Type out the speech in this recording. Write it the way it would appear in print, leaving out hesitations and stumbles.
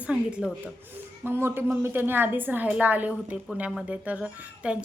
सांगितलं होतं. मग मोठी मम्मी त्यांनी आधीच राहायला आले होते पुण्यामध्ये, तर त्यांच्या.